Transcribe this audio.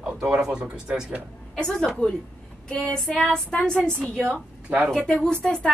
Autógrafos, lo que ustedes quieran. Eso es lo cool, que seas tan sencillo, Claro. que te guste estar.